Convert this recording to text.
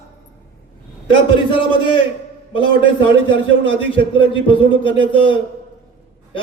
त्या परिसरामध्ये मला वाटतं 450हून अधिक शेतकऱ्यांची फसवणूक करण्याचं.